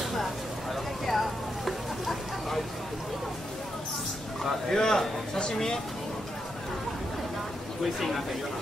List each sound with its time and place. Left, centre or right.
1.0 s vehicle: centre
4.6 s a man's voice: centre
7.8 s speech: centre